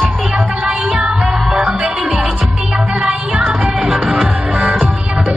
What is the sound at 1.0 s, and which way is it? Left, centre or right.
Music, right.